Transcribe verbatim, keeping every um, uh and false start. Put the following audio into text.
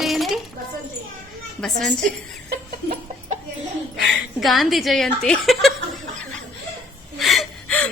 Jayanti, Basavant Gandhi Jayanti.